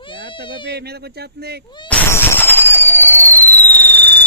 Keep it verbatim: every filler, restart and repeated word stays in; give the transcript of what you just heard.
జాగ్రత్త గోపి, మీదకి వచ్చేస్తుంది.